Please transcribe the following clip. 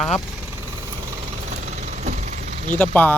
ครับ มีแต่ป่า